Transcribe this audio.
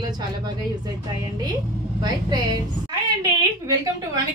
చాలా బాగా యూజ్ అవుతాయండి. Bye friends. Hi అండి, welcome to Vani.